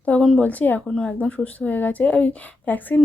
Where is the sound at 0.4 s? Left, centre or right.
Left.